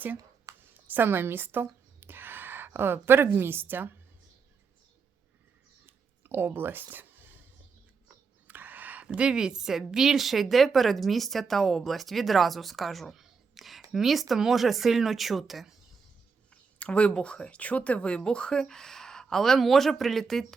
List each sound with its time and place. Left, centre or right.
0.7 s a woman's voice: right
2.0 s a sound: right
3.3 s a woman's voice: right
5.8 s a sound: right
9.0 s a woman's voice: centre
16.8 s speech: centre